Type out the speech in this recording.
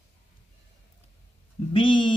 B.